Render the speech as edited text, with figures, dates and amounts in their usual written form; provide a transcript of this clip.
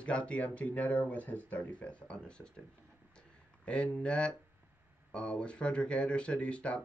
Got the empty netter with his 35th unassisted. In net was Frederik Andersen. He stopped